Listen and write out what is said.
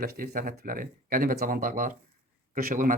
Yerləşdiyi sərhəd tipləri, qədim və cavan dağlar, qırışıqlıq.